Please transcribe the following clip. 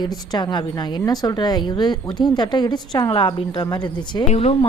இடிச்சிட்டாங்க அப்படின்னா. என்ன சொல்கிற, இது உதயம் தேட்டரை இடிச்சிட்டாங்களா அப்படின்ற மாதிரி இருந்துச்சு. எவ்வளோ.